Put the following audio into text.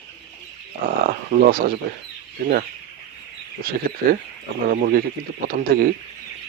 Loss আসবে, ঠিক না? তো সেক্ষেত্রে আপনারা মুরগিকে কিন্তু প্রথম থেকেই